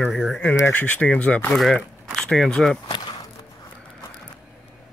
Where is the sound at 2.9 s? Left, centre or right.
Left.